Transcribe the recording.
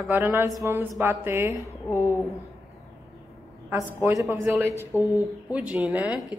Agora nós vamos bater as coisas para fazer o leite, o pudim, né? Que